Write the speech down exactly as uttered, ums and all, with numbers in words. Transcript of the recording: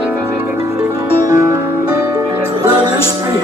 To let this be.